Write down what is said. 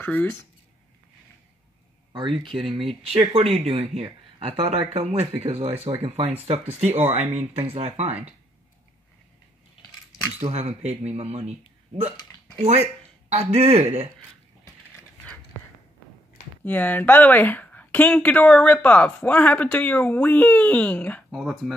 Cruz. Are you kidding me? Chick, what are you doing here? I thought I'd come with because so I can find stuff to steal, or I mean things that I find. You still haven't paid me my money. But what? I did! Yeah, and by the way, King Ghidorah ripoff, what happened to your wing? Oh, that's a